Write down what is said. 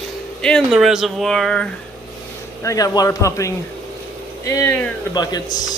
In the reservoir. I got water pumping in the buckets.